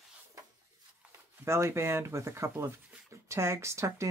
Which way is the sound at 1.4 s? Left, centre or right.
Right.